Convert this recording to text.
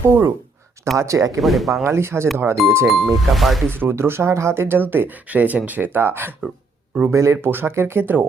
পৌর ধাঁচে একেবারে বাঙালি সাজে ধরা দিয়েছেন। মেকআপ আর্টিস্ট রুদ্র সাহার হাতের জাদুতে সেজেছেন শ্বেতা। রুবেলের পোশাকের ক্ষেত্রেও।